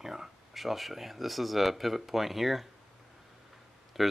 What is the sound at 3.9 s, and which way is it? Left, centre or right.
Speech, centre.